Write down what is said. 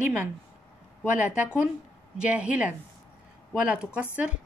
ولا تكن جاهلا، ولا تقصر.